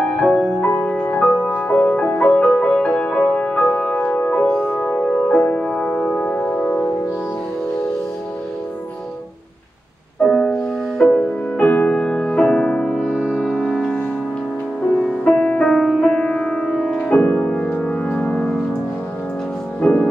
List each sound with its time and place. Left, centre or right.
0.0 s music: centre
0.6 s music: left; by 4.2 s centre
4.2 s music: centre
6.2 s music: left
10.2 s music: centre
11.6 s music: left
11.9 s music: centre
13.0 s music: centre
13.4 s music: centre
15.3 s music: centre; by 17.4 s left
17.4 s music: centre
17.7 s music: centre
18.0 s music: centre
19.8 s music: centre